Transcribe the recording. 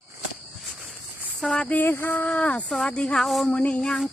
สวัสดีค่ะ สวัสดีค่ะ โอ้ มื้อนี้ย่าง